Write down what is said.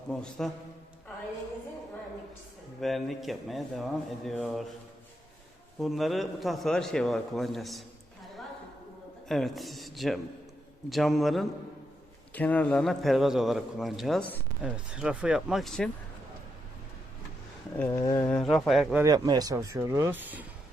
Usta Ailemizin vernikçisi. Vernik yapmaya devam ediyor. Bunları, bu tahtalar şey olarak kullanacağız. Evet, camların kenarlarına pervaz olarak kullanacağız. Evet, rafı yapmak için raf ayakları yapmaya çalışıyoruz.